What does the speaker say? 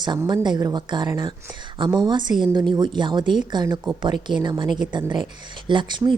ಸಂಬಂಧವಿರುವ ಕಾರಣ ಅಮಾವಾಸ್ಯೆಯಂದು ನೀವು ಯಾವುದೇ ಕಾರಣಕ್ಕೂ ಪೊರಕೆಯನ್ನು ಮನೆಗೆ ತಂದರೆ ಲಕ್ಷ್ಮೀ.